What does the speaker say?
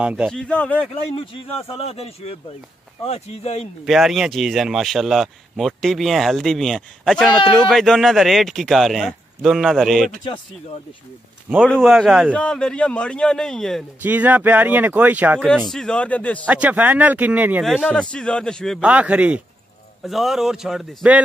چیزاں ویکھ لے، اینوں چیزاں صلاح دینی شعیب بھائی۔ آ چیزاں ہی نہیں۔ پیاریاں چیزاں ہیں ماشاءاللہ، موٹی بھی ہیں، ہیلدی بھی ہیں۔ اچھا مطلوب بھائی، دوناں the rate کی کر رہے ہیں؟ دوناں the rate? 85,000 دے شعیب بھائی۔ مڑ اوہا گل۔ چیزاں میریاں ماڑیاں نہیں ہیں۔ چیزاں پیاریاں نے، کوئی شک نہیں۔ 80,000 دے دیساں۔ اچھا، فائنل کنے دیاں دیسیں؟ فائنل 80,000 دے شعیب بھائی۔ آخری۔ 1000 ہور چھڈ دے۔